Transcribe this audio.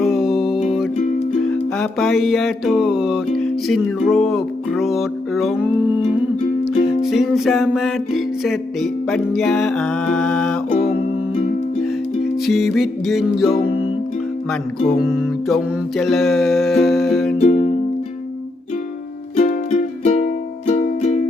ธ อภัยโทษ สิ้นโรคโกรธหลง ศีลสมาธิสติปัญญาองค์ ชีวิตยืนยง มั่นคงจงเจริญ